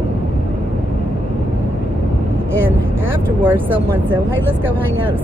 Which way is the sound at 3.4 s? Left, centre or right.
Centre.